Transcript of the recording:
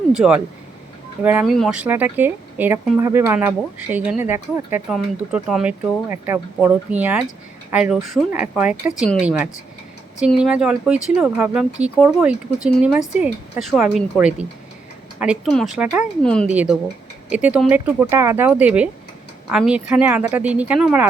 জল। এবার আমি মশলাটাকে এরকমভাবে বানাবো, সেই জন্যে দেখো দুটো টমেটো, একটা বড় পেঁয়াজ আর রসুন আর কয়েকটা চিংড়ি মাছ। চিংড়ি মাছ অল্পই ছিল, ভাবলাম কি করব এইটুকু চিংড়ি মাছ দিয়ে, তা সোয়াবিন করে দিই। আর একটু মশলাটায় নুন দিয়ে দেবো। এতে তোমরা একটু গোটা আদাও দেবে। আমি এখানে আদাটা দিইনি কেন, আমার।